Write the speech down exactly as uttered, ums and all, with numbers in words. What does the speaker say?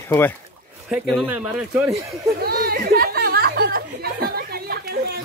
Bueno. Es que no me amarré el chori.